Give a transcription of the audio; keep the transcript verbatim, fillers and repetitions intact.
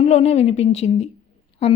లోనే వినిపించింది.